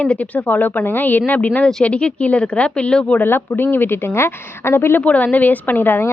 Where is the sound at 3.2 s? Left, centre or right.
Left.